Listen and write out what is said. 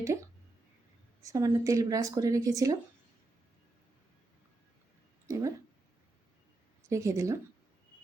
সামান্য তেল ব্রাশ করে রেখেছিলাম, এবার রেখে দিলাম।